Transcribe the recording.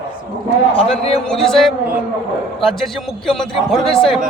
आदरणीय मोदी साहेब, राज्याचे मुख्यमंत्री फडणवीस साहेब.